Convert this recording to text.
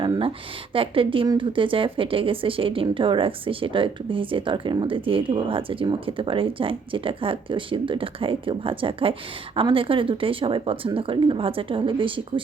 রান্না। তো একটা ডিম ধুতে যায় ফেটে গেছে, সেই ডিমটাও রাখছি, সেটাও একটু ভেজে তরকারির মধ্যে দিয়ে দেবো। ভাজা ডিমও খেতে পারে যায়, যেটা খায়, কেউ সিদ্ধটা খায়, কেউ ভাজা খায়। আমাদের ঘরে দুটোই সবাই পছন্দ করে, কিন্তু ভাজাটা হলে বেশি খুশি।